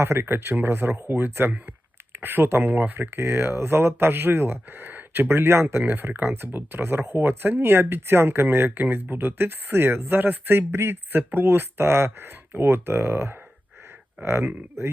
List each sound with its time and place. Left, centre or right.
0.0 s speech: right
3.2 s speech: right
5.9 s speech: right
8.4 s speech: right
11.2 s speech: right